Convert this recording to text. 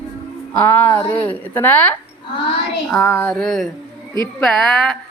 6. எத்தனை? 6. இப்போ.